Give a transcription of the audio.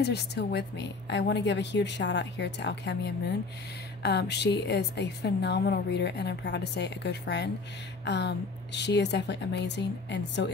Are still with me. I want to give a huge shout out here to Alchemia Moon. She is a phenomenal reader, and I'm proud to say a good friend. She is definitely amazing and so